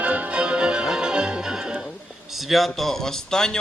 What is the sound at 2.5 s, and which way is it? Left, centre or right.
Speech, centre.